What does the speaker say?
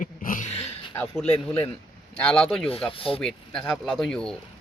เอาพูดเล่นพูดเล่นเราต้องอยู่กับโควิดนะครับ เราต้องอยู่